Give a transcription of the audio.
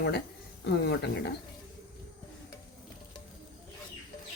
കൂടെ നമുക്ക് ഇങ്ങോട്ടും ഇടാം.